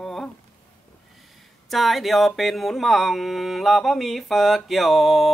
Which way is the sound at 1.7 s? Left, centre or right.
Centre.